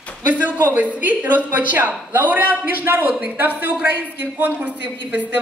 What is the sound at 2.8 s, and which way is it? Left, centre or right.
A woman's voice, right.